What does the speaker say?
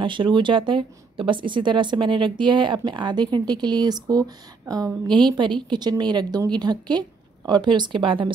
शुरू हो जाता है। तो बस इसी तरह से मैंने रख दिया है। अब मैं आधे घंटे के लिए इसको यहीं पर ही किचन में ही रख दूँगी ढक के, और फिर उसके बाद हम।